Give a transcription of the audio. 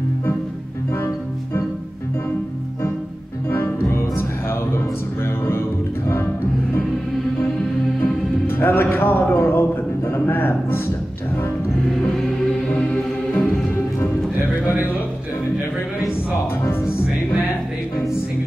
On the road to hell there was a railroad car. And the car door opened and a man stepped out. Everybody looked and everybody saw it was the same man they'd been singing.